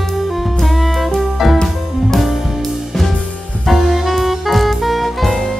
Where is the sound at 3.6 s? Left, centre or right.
Centre.